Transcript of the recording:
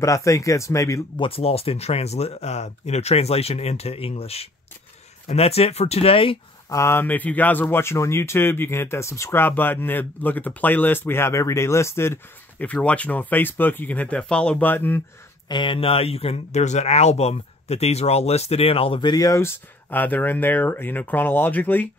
But I think that's maybe what's lost in translation into English. And that's it for today. If you guys are watching on YouTube, you can hit that subscribe button. Look at the playlist we have every day listed. If you're watching on Facebook, you can hit that follow button. And there's an album that these are all listed in, all the videos. They're in there, you know, chronologically.